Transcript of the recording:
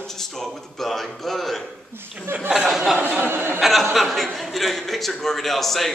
Don't you start with a bang bang? And I'm like, you know, you picture Gourvenel saying